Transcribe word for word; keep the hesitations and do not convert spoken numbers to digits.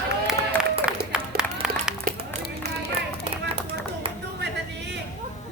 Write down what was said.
ตีว่าตัวสูงตู้ไปสนีย์